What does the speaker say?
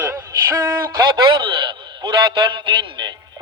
সুখবর, পুরাতন টিন।